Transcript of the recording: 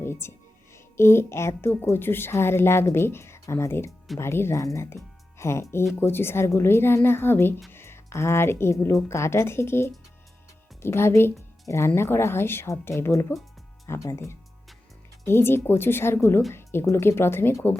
হয়েছে। এই এত কচু সার লাগবে আমাদের বাড়ির রান্নাতে। হ্যাঁ, এই কচু সারগুলোই রান্না হবে। আর এগুলো কাটা থেকে কিভাবে রান্না করা হয় সবটাই বলবো আপনাদের। এই যে কচু সারগুলো, এগুলোকে প্রথমে খুব